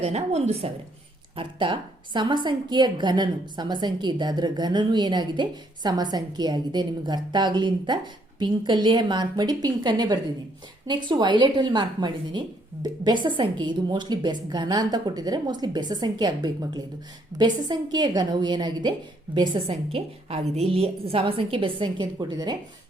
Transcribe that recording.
ಘನ 1000. ಅರ್ಥ, ಸಮಸಂಖ್ಯೆಯ ಘನನು ಸಮಸಂಖ್ಯೆ ಇದ್ದ ಅದರ ಘನನು ಏನಾಗಿದೆ? ಸಮಸಂಖ್ಯೆಯಾಗಿದೆ. ನಿಮಗೆ ಅರ್ಥ ಆಗಲಿ ಅಂತ ಪಿಂಕಲ್ಲೇ ಮಾರ್ಕ್ ಮಾಡಿ ಪಿಂಕನ್ನೇ ಬರ್ದಿದ್ದೀನಿ. ನೆಕ್ಸ್ಟ್ ವೈಲೆಟಲ್ಲಿ ಮಾರ್ಕ್ ಮಾಡಿದ್ದೀನಿ. ಬೆಸ ಸಂಖ್ಯೆ, ಇದು ಮೋಸ್ಟ್ಲಿ ಘನ ಅಂತ ಕೊಟ್ಟಿದ್ದಾರೆ, ಮೋಸ್ಟ್ಲಿ ಬೆಸ ಸಂಖ್ಯೆ ಆಗಬೇಕು ಮಕ್ಕಳೇ. ಇದು ಬೆಸ ಸಂಖ್ಯೆಯ ಘನವು ಏನಾಗಿದೆ? ಬೆಸ ಸಂಖ್ಯೆ ಆಗಿದೆ. ಇಲ್ಲಿ ಸಮಸಂಖ್ಯೆ, ಬೆಸ ಸಂಖ್ಯೆ ಅಂತ ಕೊಟ್ಟಿದ್ದಾರೆ.